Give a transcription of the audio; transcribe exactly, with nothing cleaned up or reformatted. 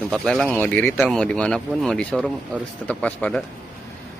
Tempat lelang, mau di retail, mau dimanapun, mau di showroom, harus tetap waspada.